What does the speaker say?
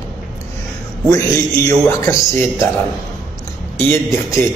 Wixii iyo wax ka sii daran iyo.